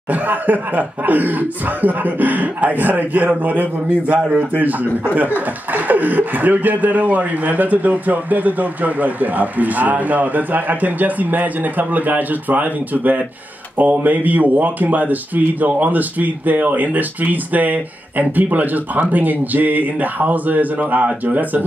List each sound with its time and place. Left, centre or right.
0.1 s speech: right